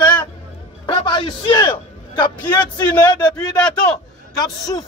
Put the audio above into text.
Pèp ayisyen an k ap pyetine depi dè tan, k ap soufri.